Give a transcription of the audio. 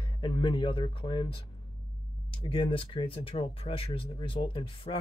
and many other claims. Again, this creates internal pressures that result in